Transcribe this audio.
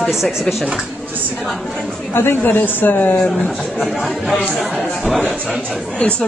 This exhibition? I think that it's a